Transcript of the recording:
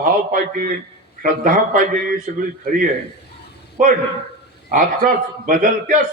भाव पाहिजे, श्रद्धा पाहिजे, ही सगळी खरी आहे. पण आजचा बदलत्या.